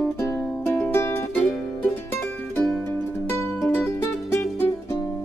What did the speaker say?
(no speech)